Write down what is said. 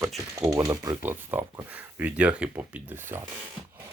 Початкова, наприклад, ставка. Відяхи по 50.